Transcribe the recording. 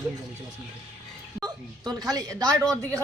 তখন খালি ডাইরেক্ট ওর দিকে।